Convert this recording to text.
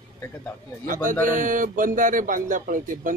ताका दाखया. हे आता बंधारे ते बंधारे बांधल्या पळय ते.